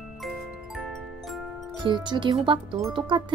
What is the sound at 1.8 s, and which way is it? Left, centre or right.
Speech, centre.